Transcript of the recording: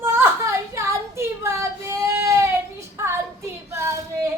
মা শান্তি পাবেন, শান্তি পাবেন।